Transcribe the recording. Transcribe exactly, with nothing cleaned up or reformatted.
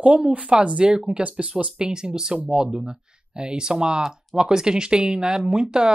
Como fazer com que as pessoas pensem do seu modo, né? É, isso é uma, uma coisa que a gente tem, né, muita.